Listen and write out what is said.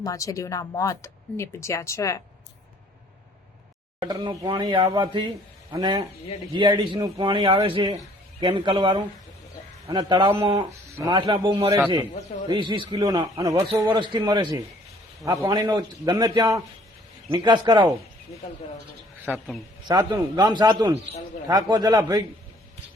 માછલીઓના મોત નીપજ્યા છે. ગટરનું પાણી આવવાથી અને જીઆઈડીસીનું પાણી આવે છે કેમિકલવાળું, અને તળાવમાં માછલા બહુ મરે છે, 20-20 કિલોના, અને વર્ષો વર્ષથી મરે છે. આ પાણીનો ગમે ત્યાં નિકાસ કરાવો. સાતુન ગામ, સાતુન, ઠાકોર જલાભાઈ.